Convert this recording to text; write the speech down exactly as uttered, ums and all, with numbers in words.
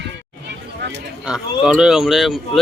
อ่ะก็เริ่มเริ่ม